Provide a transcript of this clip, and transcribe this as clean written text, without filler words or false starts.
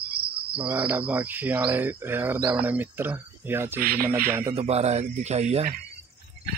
बड़ा बाकी वाले रहा करते अपने मित्र। यह चीज़ मैंने ध्यान तो दोबारा दिखाई है।